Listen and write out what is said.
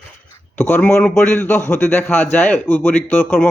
তো কর্মকাণ্ড পরিচালিত হতে দেখা যায়। উপরিউক্ত।